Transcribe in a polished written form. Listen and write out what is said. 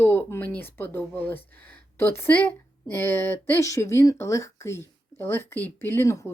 Що мені сподобалось, то це те, що він легкий, легкий пілінг.